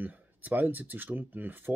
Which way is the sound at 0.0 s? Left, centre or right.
Right.